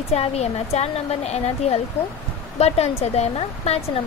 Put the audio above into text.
ચાવી, એમાં 4 નંબરને એનાથી હલકું બટન છે તો એમાં 5 નંબર.